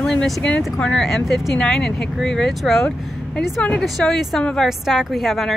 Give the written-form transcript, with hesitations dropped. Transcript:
Michigan at the corner of M59 and Hickory Ridge Road. I just wanted to show you some of our stock we have on our